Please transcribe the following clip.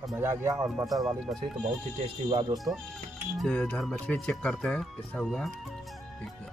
मज़ा आ गया। और मटर वाली मछली तो बहुत ही टेस्टी हुआ दोस्तों। तो इधर मछली चेक करते हैं कैसा हुआ, ठीक है।